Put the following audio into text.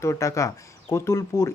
টাকা। কোতুলপুর।